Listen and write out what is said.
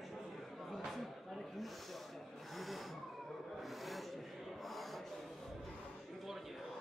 Výborně.